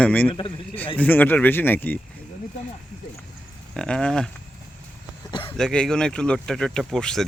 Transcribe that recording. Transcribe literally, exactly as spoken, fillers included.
তিন ঘন্টার বেশি নাকি? যাকে এইগুলো একটু লোটটা টোটটা পড়ছে।